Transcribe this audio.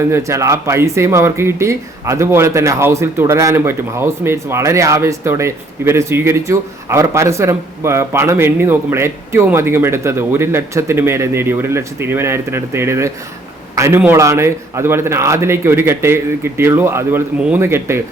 എന്ന് വെച്ചാൽ ആ പൈസയും അവർക്ക് കിട്ടി, അതുപോലെ തന്നെ ഹൗസിൽ തുടരാനും പറ്റും. ഹൗസ് മേറ്റ്സ് വളരെ ആവേശത്തോടെ ഇവരെ സ്വീകരിച്ചു. അവർ പരസ്പരം പണം എണ്ണി നോക്കുമ്പോൾ ഏറ്റവും അധികം എടുത്തത് 1 ലക്ഷത്തിന് മേലെ നേടി, 1,20,000-നടുത്ത് നേടിയത് അനുമോളാണ്. അതുപോലെ തന്നെ ആദിലേക്ക് ഒരു കെട്ടേ കിട്ടിയുള്ളൂ, അതുപോലെ 3 കെട്ട്.